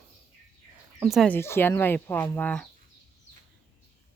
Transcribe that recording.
อมใส่สิเขียนไว้พร้อมว่า